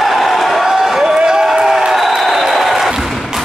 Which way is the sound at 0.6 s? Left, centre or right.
Centre.